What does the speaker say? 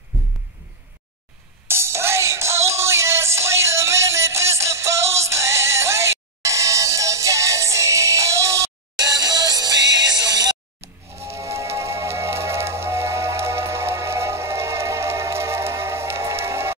Wait, oh yes, wait a minute, Mr. Postman. Wait, look and see. Oh, there must be some.